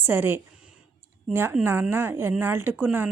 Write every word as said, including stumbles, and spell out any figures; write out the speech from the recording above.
సరే. నాన్న ఎన్నాళ్ళకు నాన్న.